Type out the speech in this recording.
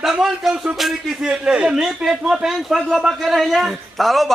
તમોન કહું છું કરી કીધી એટલે. એટલે મેં પેટમાં પેન પગ લોબા કરે લ્યા. તારો.